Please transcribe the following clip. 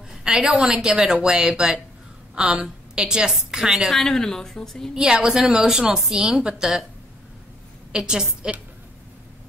And I don't want to give it away, but it just kind of an emotional scene. Yeah, it was an emotional scene, but it.